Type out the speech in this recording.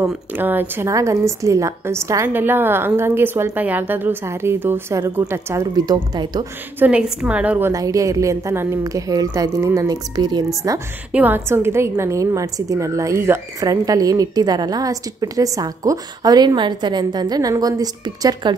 ಚೆನ್ನಾಗಿ ಅನ್ನಿಸ್ಲಿಲ್ಲ. ಸ್ಟ್ಯಾಂಡೆಲ್ಲ ಹಂಗಂಗೆ ಸ್ವಲ್ಪ ಯಾರ್ದಾದ್ರೂ ಸ್ಯಾರಿದು ಸೆರಗು ಟಚ್ ಆದರೂ ಬಿದ್ದೋಗ್ತಾಯಿತ್ತು. ಸೊ ನೆಕ್ಸ್ಟ್ ಮಾಡೋರ್ಗೆ ಒಂದು ಐಡಿಯಾ ಇರಲಿ ಅಂತ ನಾನು ನಿಮಗೆ ಹೇಳ್ತಾ ಇದ್ದೀನಿ ನನ್ನ ಎಕ್ಸ್ಪೀರಿಯೆನ್ಸ್ನ. ನೀವು ಹಾಕ್ಸೋಂಗಿದ್ರೆ ಈಗ ನಾನು ಏನು ಮಾಡಿಸಿದ್ದೀನಲ್ಲ, ಈಗ ಫ್ರಂಟಲ್ಲಿ ಏನು ಇಟ್ಟಿದ್ದಾರಲ್ಲ ಅಷ್ಟು ಇಟ್ಬಿಟ್ರೆ ಸಾಕು. ಅವ್ರೇನು ಮಾಡ್ತಾರೆ ಅಂತಂದರೆ ನನಗೊಂದಿಷ್ಟು ಪಿಕ್ಚರ್.